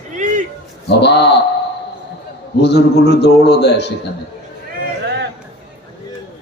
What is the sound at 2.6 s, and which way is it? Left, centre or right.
A man's voice, left.